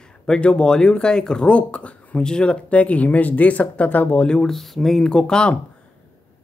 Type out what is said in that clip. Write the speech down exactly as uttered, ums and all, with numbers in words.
But जो बॉलीवुड का एक रोक, मुझे जो लगता है कि हिमेश दे सकता था बॉलीवुड में इनको काम।